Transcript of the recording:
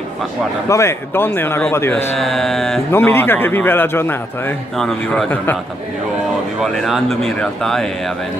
Ma guarda, vabbè, donne è una roba diversa. Non mi dica che vive la giornata, eh. No, non vivo la giornata, vivo allenandomi in realtà e avendo